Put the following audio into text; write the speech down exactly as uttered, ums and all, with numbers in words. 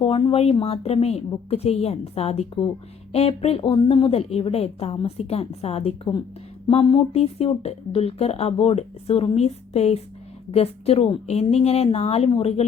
Phone വഴി മാത്രമേ book ചെയ്യാൻ സാധിക്കൂ. ഏപ്രിൽ ഒന്ന് മുതൽ ഇവിടെ താമസിക്കാൻ സാധിക്കും. Mammootty suit, Dulquer അബോഡ്, Surumi space, guest room എന്നിങ്ങനെ നാല് മുറികളിൽ.